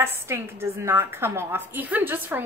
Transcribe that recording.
That stink does not come off, even just from